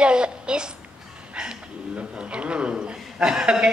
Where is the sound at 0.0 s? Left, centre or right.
Centre.